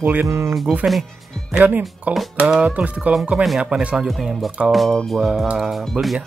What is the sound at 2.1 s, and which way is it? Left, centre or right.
Speech, right.